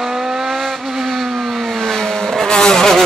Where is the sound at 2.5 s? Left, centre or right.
Centre.